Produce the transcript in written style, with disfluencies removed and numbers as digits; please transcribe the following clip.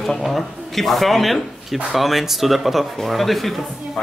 Tá lá. Keep calm, man. Keep calm and estuda a plataforma. Cadê fita?